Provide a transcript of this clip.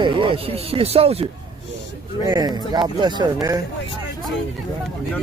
Yeah, she a soldier. Man, God bless her, man.